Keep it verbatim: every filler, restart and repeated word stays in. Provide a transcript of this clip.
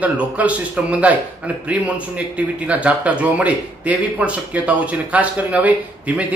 Local system બંધાય અને pre monsoon એક્ટિવિટીના ઝાપટા જોવા મળે તેવી પણ શક્યતાઓ છે. અને ખાસ કરીને હવે ધીમે ધીમે.